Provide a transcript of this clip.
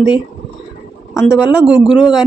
అందువల్ల గురువు గారిని.